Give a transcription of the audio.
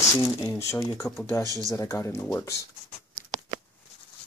And show you a couple dashes that I got in the works.